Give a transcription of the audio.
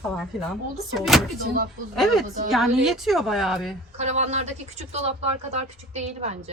Falan filan. Soğutmak Oldukça büyük bir için. Dolap buzdolabı da. Evet, yani Öyle yetiyor bayağı bir. Karavanlardaki küçük dolaplar kadar küçük değil bence.